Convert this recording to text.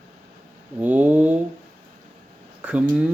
오, 금.